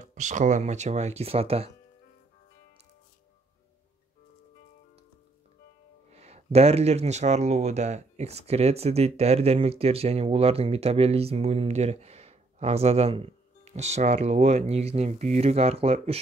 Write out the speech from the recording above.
Қышқылы, мочевая кислота. Дәрілердің шығарылуы да экскреция дейді. Дәрі-дәрмектер және олардың метаболизм өнімдері ағзадан шығарылуы негізінен бүйрек арқылы үш.